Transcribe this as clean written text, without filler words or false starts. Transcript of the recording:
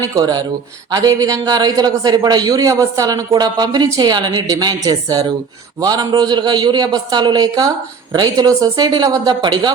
కోరారు. అదేవిధంగా రైతులకు సరిపడా యూరియా బస్తాలను కూడా పంపిణీ చేయాలని డిమాండ్ చేశారు. వారం రోజులుగా యూరియా బస్తాలు లేక రైతులు సొసైటీల వద్ద పడిగా.